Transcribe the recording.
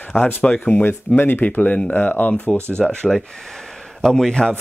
I have spoken with many people in armed forces actually, and we have